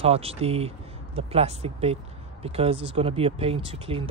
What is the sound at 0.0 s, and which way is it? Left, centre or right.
Speech, centre.